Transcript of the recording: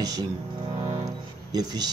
Shi yɛ fi.